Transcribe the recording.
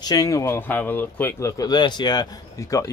We'll have a quick look at this. Yeah, you've got